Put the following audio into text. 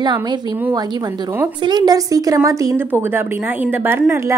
எல்லாமே ரிமூவ் ஆகி வந்துடும். சிலிண்டர் சீக்கிரமாக தீர்ந்து போகுது அப்படின்னா இந்த பர்னரில்